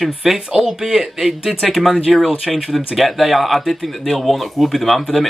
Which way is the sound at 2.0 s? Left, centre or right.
Centre.